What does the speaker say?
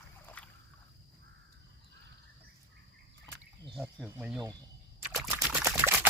หาเสือกมาโยง